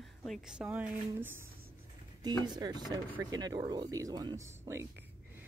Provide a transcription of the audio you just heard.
Like signs. These are so freaking adorable, these ones. Like,